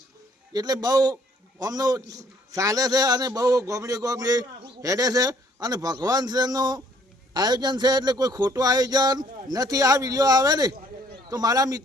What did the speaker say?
એટલે બહુ અમનું ચાલે છે અને બહુ ગોમડે ગોમડે હેડે છે અને ભગવાન નું આયોજન છે, એટલે કોઈ ખોટું આયોજન નથી. આ વિડીયો આવે ને તો મારા મિત્ર.